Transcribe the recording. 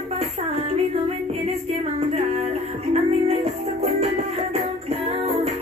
Pasar, a mí no me tienes que mandar. A mí me gusta cuando baja downtown.